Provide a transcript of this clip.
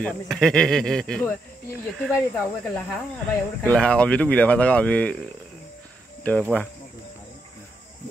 ယတူၢ်ဘၣ်ဒ်သိးအဝဲကလၤဟး ဘၣ်ယၤအိၣ်တခါ ကလၤဟး အီၣ်မ့ၤတဝံၤလၢၤ ဖးသးကအီၣ်မ့ၤ တဲဝဲပှၤ.